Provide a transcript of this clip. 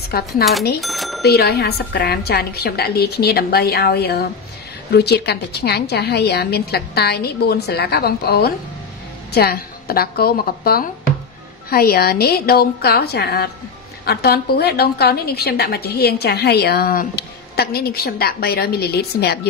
ស្ករត្នោតនេះ250ក្រាមចានេះខ្ញុំដាក់លាយគ្នាដើម្បីឲ្យរសជាតិកាន់តែឆ្ងាញ់ចាហើយមានស្លឹកតើយនេះ4ស្លឹកបងប្អូនចាទឹកដោះគោមួយកំប៉ុងហើយនេះដូងកោសចាអត់ទាន់ពុះទេដូងកោសនេះនាងខ្ញុំដាក់មួយចំហៀងចាហើយទឹកនេះនាងខ្ញុំដាក់300មីលីលីត្រសម្រាប់។